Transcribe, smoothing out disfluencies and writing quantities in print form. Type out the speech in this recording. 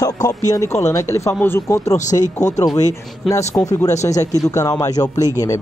Só copiando e colando, aquele famoso Ctrl C e Ctrl V nas configurações aqui do canal Major Play Gamer.